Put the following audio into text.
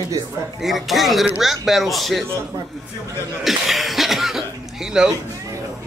He the king of the rap battle shit. He know.